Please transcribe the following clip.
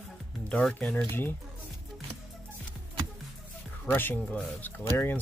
Dark Energy, Crushing Gloves, Galarian